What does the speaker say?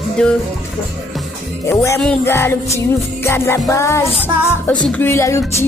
2. Et ouais mon gars, le petit Yufka de la base. Aussi que lui il a le petit.